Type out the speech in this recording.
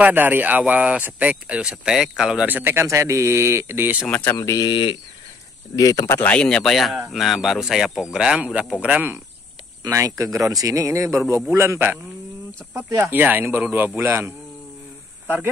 Pak, dari awal stek, ayo stek. Kalau dari stek kan saya di semacam di tempat lain ya Pak ya. Nah, baru saya program, udah program naik ke ground sini, ini baru 2 bulan Pak. Cepat ya? Iya, ini baru 2 bulan. Target?